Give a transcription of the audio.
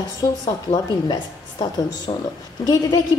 Məhsul satıla bilməz. Statın sonu. Qeyd edək ki,